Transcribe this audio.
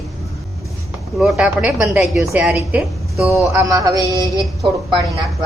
લોટ આપણે બંધાઈ ગયો છે આ રીતે. તો આમાં હવે એક થોડુંક પાણી નાખવા.